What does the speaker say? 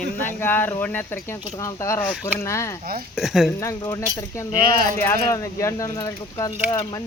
ಇನ್ನಂಗ ರೋಡ್ನ್ಯಾಗ ತರ್ಕೊಂಡ್ ಕುತ್ಕೊಂಡ್ ತಗಾರ ಅವ್ರ ಕುರಿನ. ಇನ್ನಂಗ ರೋಡ್ನ್ಯಾಗ ತರ್ಕೊಂಡು ಅಲ್ಲಿ ಯಾವ್ದೋ ಒಂದು ಜಂಡ ಕುತ್ಕೊಂಡು ಮಂದಿ.